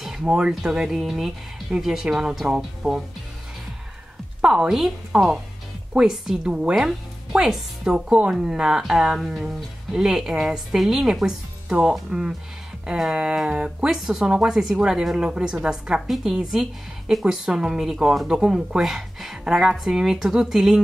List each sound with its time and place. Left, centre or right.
0.2 s speech: centre
0.6 s speech: centre
4.4 s speech: centre
8.1 s speech: centre
12.8 s a sound: centre
13.1 s speech: centre